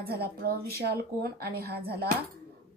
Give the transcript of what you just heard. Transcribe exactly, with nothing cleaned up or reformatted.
झाला प्रविशाल कोन आणि हा झाला.